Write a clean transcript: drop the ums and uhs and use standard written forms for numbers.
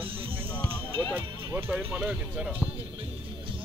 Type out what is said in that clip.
Võta ilma löögita ära.